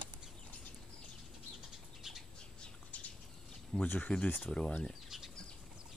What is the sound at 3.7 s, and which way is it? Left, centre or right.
Speech, centre.